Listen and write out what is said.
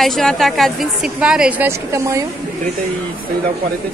No atacado 25 varejo. Veste que tamanho? 36 ao 45.